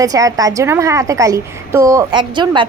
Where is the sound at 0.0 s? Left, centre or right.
Centre.